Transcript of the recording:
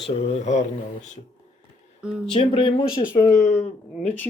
Гарна ось. Чим преимущество, нічим.